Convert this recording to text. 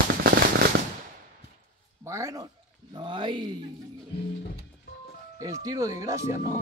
Bueno, no hay el tiro de gracia, no.